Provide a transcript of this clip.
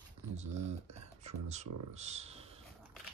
Here's that Tyrannosaurus.